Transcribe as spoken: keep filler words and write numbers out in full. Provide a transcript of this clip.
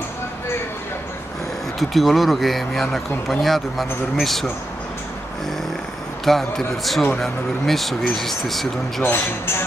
E tutti coloro che mi hanno accompagnato e mi hanno permesso, eh, tante persone hanno permesso che esistesse Don Giosi.